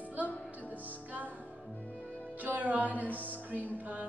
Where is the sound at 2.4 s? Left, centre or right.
Right.